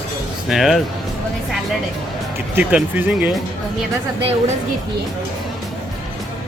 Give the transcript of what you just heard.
स्नेहल. बघ, सॅलड आहे. किती कन्फ्युजिंग आहे. मी आता सध्या एवढंच घेतेय.